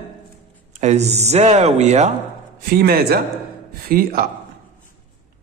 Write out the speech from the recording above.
الزاوية في ماذا؟ في A.